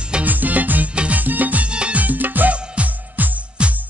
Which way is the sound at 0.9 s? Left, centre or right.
Right.